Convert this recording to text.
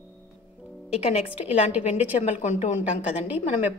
ఇక నెక్స్ట్ ఇలాంటి వెండి చెంబలు కొంటూ ఉంటాం కదండి మనం.